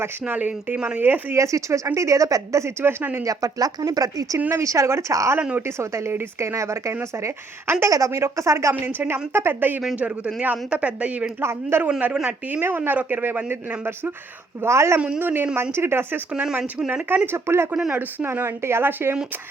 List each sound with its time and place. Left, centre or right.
0.0 s speech: right
1.4 s speech: right
2.8 s speech: right
3.2 s speech: right
5.4 s speech: centre
5.6 s speech: right
8.8 s speech: right
11.3 s speech: right
11.9 s speech: centre
12.6 s speech: right
14.9 s speech: centre
15.2 s speech: right
16.3 s speech: centre
17.1 s speech: right